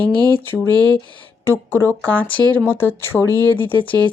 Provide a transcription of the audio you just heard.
ভেঙে চুরে টুকরো কাঁচের মতো ছড়িয়ে দিতে চেয়ে।